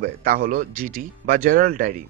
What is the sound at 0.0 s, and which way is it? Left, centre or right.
Speech, right.